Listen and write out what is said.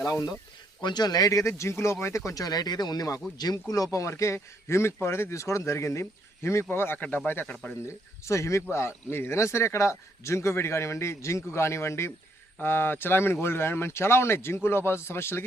ఎలా ఉందో. కొంచెం లైట్గా అయితే జింకు లోపం అయితే కొంచెం లైట్గా అయితే ఉంది మాకు. జింకు లోపం వరకే హ్యూమిక్ పవర్ అయితే తీసుకోవడం జరిగింది. హ్యూమిక్ పవర్ అక్కడ డబ్బా అయితే అక్కడ పడింది. సో హ్యూమిక్ మీరు ఏదైనా సరే అక్కడ జింకు వీడి కానివ్వండి, జింకు కానివ్వండి, చలామిన్ గోల్డ్ కానివ్వండి, మనకి చాలా ఉన్నాయి జింకు లోపాల సమస్యలకి.